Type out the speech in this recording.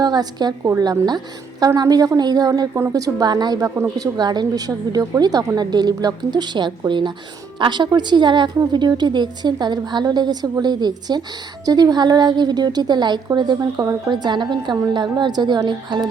আজকে আর করলাম না, কারণ আমি যখন এই ধরনের কোনো কিছু বানাই বা কোনো কিছু গার্ডেন বিষয়ক ভিডিও করি তখন আর ডেলি ব্লগ কিন্তু শেয়ার করি না। আশা করছি যারা এখনও ভিডিওটি দেখছেন তাদের ভালো লেগেছে বলেই দেখছেন। যদি ভালো লাগে ভিডিওটিতে লাইক করে দেবেন, কমেন্ট করে জানাবেন কেমন লাগলো। আর যদি অনেক ভালো